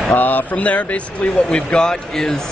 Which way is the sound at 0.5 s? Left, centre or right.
Left.